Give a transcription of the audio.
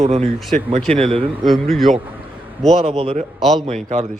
Oranı yüksek makinelerin ömrü yok. Bu arabaları almayın kardeşim.